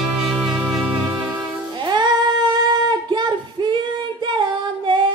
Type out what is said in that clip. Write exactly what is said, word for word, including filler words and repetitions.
I got a feeling that I